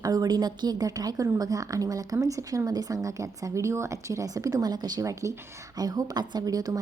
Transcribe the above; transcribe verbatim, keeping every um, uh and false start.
अळूवडी नक्की एकदा ट्राय करून बघा आणि मला कमेंट सेक्शनमध्ये सांगा की आजचा व्हिडिओ, आजची रेसिपी तुम्हाला कशी वाटली. I hope आजचा व्हिडिओ तुम्हाला.